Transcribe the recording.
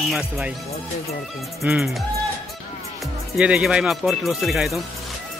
मस्त भाई। बहुत तेज दौड़ते हैं। ये देखिए भाई, मैं आपको और क्लोज से दिखा देता हूँ।